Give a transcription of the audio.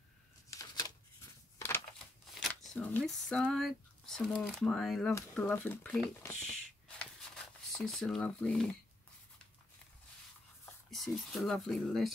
So on this side, some more of my beloved peach. This is the lovely letter.